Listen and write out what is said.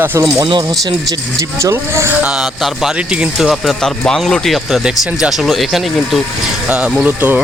আসলে মনোয়ার হোসেন যে ডিপজল, তার বাড়িটি কিন্তু আপনারা, তার বাংলোটি আপনারা দেখছেন যে আসলে এখানে কিন্তু মূলত।